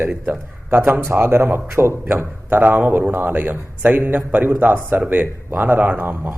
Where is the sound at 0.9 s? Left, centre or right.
Right.